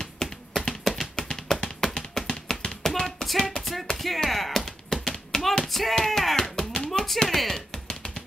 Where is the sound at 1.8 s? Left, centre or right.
Centre.